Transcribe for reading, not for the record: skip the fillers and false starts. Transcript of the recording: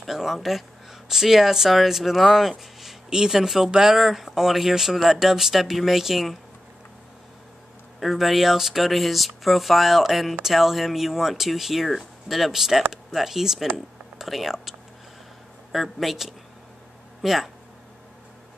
Been a long day. So yeah, sorry it's been long. Ethan, feel better. I want to hear some of that dubstep you're making. Everybody else, go to his profile and tell him you want to hear the dubstep that he's been putting out. Or making. Yeah.